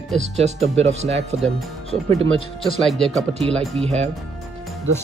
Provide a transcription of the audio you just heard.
It's just a bit of snack for them. So pretty much just like their cup of tea like we have. The